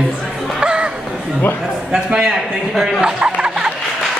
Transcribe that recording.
That's my act. Thank you very much.